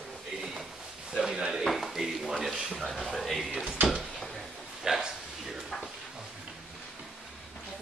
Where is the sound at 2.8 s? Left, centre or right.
Centre.